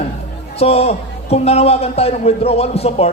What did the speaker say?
So, kung nanawagan tayo ng withdrawal of support,